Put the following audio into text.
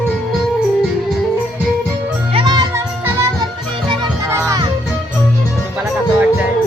तुम्हाला कसं वाटतंय?